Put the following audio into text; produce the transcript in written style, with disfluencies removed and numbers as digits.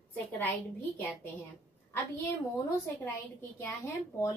Saccharide भी कहते हैं। अब ये मोनोसेकेराइड के क्या है?